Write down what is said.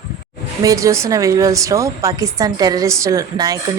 మీరు చూస్తున్న విజువల్స్లో పాకిస్తాన్ టెర్రరిస్ట్ నాయకుడిని.